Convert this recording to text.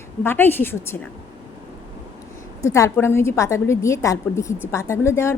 বাটাই শেষ হচ্ছে না। তো তারপর আমি ওই যে পাতাগুলো দিয়ে তারপর দেখি যে পাতাগুলো দেওয়ার।